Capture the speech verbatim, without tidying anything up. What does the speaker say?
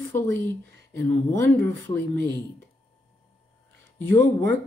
Fearfully and wonderfully made. Your work.